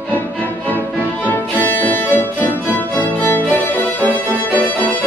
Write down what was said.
(no speech)